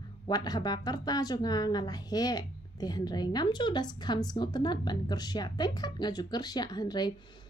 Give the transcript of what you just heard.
Wat haba ka rta jong nga nga la heh, te hynrei ngam ju da kham sngewtynnat ban kyrshiah, teng khat nga ju kyrshiah hynrei.